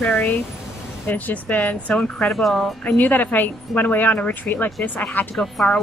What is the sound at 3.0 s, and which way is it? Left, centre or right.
Speech, left.